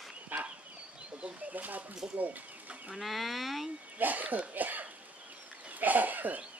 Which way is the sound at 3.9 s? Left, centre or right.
Right.